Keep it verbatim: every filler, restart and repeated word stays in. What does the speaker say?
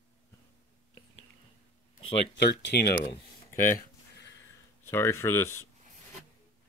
It's like thirteen of them, okay? Sorry for this.